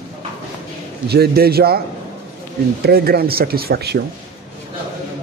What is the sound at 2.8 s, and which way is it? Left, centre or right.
Speech, right.